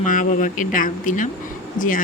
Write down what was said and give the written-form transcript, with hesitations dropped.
মা বাবাকে ডাক দিলাম যে।